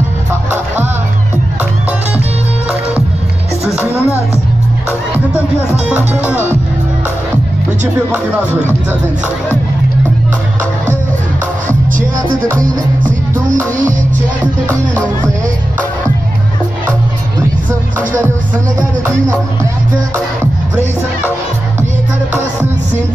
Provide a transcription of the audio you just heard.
Ha, ha, ha. Sunteți minunați! Cântăm piesa asta împreună. Încep eu, continuați voi, fiți atenți. Ce atât de bine, zic tu mie, ce atât de bine nu vei. Vrei să fugi, dar eu sunt legat de tine. Pleacă, vrei să... Fiecare pas îl simt.